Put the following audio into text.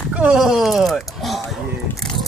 Good. Ah, yeah.